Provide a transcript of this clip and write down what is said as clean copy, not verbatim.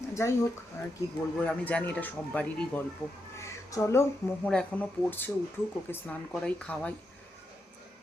যাই হোক, আর কি বলবো, আমি জানি এটা সব বাড়িরই গল্প। চলো, মোহর এখনও পড়ছে, উঠুক, ওকে স্নান করাই, খাওয়াই।